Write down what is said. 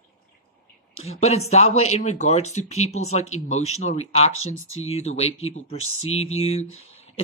But it's that way in regards to people's like emotional reactions to you, the way people perceive you.